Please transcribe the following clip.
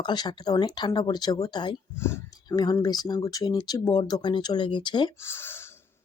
সকাল 7টাতে অনেক ঠান্ডা পড়েছে গো, তাই আমি এখন বিছানা গুছিয়ে নিচ্ছি। বর দোকানে চলে গেছে।